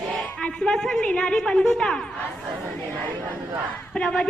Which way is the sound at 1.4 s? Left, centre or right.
Centre.